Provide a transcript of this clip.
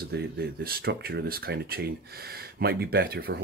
The structure of this kind of chain might be better for